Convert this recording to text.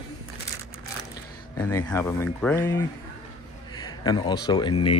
And they have them in gray and also in navy.